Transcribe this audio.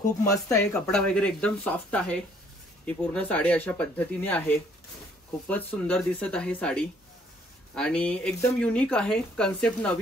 खूप मस्त आहे, कपडा वगैरे एकदम सॉफ्ट आहे. ही पूर्ण साडी अशा पद्धतीने आहे. खूपच सुंदर दिसत आहे साडी आणि एकदम युनिक आहे, कन्सेप्ट नवीन.